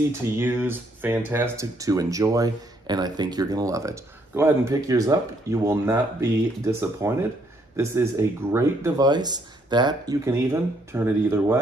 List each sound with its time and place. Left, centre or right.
0.2 s speech: centre